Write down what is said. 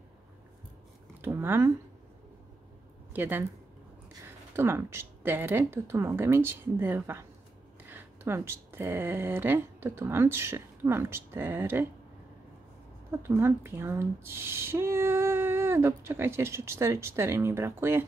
Tu mam 1. Tu mam 4, to tu mogę mieć 2. Tu mam 4, to tu mam 3. Tu mam 4, to tu mam 5. Dobra, czekajcie, jeszcze 4, 4 mi brakuje.